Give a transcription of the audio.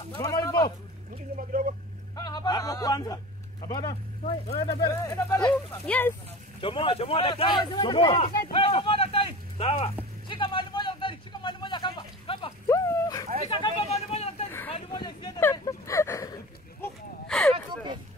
Mama hivyo. Rudi nyuma kidogo. Hapo kwanza. Hapana. Enda mbele. Enda mbele. Yes. Chomoa, chomoa daktari. Chomoa. Chomoa daktari. Sawa. Shika mahali moja daktari, shika mahali moja kamba. Kamba. Shika kamba mahali moja daktari. Mahali moja isiende.